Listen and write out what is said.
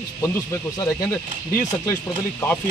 ಸ್ಪಂದಿಸಬೇಕು ಸರ್. ಯಾಕೆಂದರೆ ಇಡೀ ಸಕಲೇಶ್ಪುರದಲ್ಲಿ ಕಾಫಿ.